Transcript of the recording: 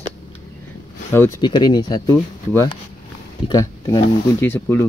Baut speaker ini 1, 2, 3 dengan kunci 10.